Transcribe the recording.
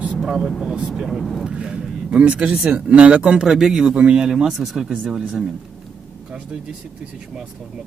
С правой полосы, с первой полосы прямо едет. Вы мне скажите, на каком пробеге вы поменяли масло и сколько сделали замен? Каждые 10 тысяч масла в